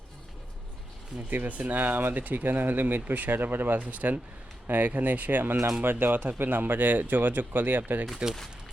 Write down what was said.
দেখতে পাচ্ছেন, আমাদের ঠিকানা হলো মিরপুর শেওড়াপাড়া বাস স্ট্যান্ড। এখানে এসে আমার নাম্বার দেওয়া থাকবে, নাম্বারে যোগাযোগ করলেই আপনারা কিন্তু।